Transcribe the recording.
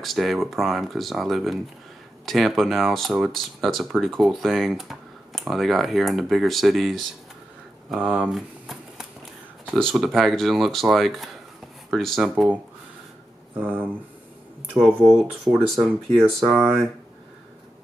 Day with Prime, because I live in Tampa now, so that's a pretty cool thing they got here in the bigger cities. So this is what the packaging looks like. Pretty simple. 12 volts, 4 to 7 PSI.